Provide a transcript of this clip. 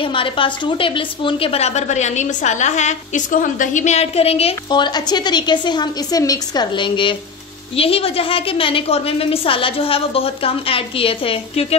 हमारे पास 2 टेबलस्पून के बराबर बिरयानी मसाला है, इसको हम दही में ऐड करेंगे और अच्छे तरीके से हम इसे मिक्स कर लेंगे। यही वजह है कि मैंने कौरमे में मसाला जो है वो बहुत कम ऐड किए थे, क्योंकि